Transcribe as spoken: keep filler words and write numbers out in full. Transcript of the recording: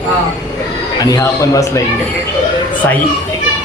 आणि हा पण बसला इकडे साई.